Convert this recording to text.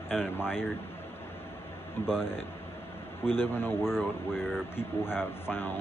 and admired, but we live in a world where people have found